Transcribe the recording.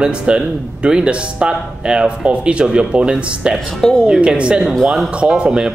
Turn, during the start of each of your opponent's steps, you can send one core from an